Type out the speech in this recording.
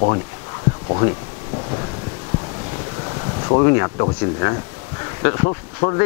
こういうふうに、こういうふうに、そういうふうにやってほしいんでね。で、それで。